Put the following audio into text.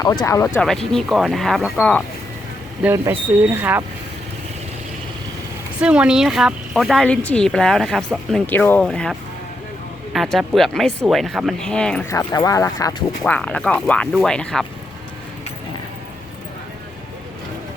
โอจะเอารถจอดไว้ที่นี่ก่อนนะครับ แล้วก็ เดินไปซื้อนะครับ ซึ่งวันนี้นะครับโอ๊ตได้ลิ้นจี่ไปแล้วนะครับ1 กิโลนะครับ อาจจะเปลือกไม่สวยนะครับ มันแห้งนะครับ แต่ว่าราคาถูกกว่าแล้วก็หวานด้วยนะครับ